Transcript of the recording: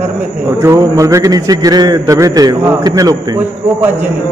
घर में थे। और जो मलबे के नीचे गिरे दबे थे वो कितने लोग थे? वो 5 जने।